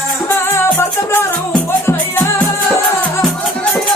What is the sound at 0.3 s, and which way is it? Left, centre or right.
Music, left.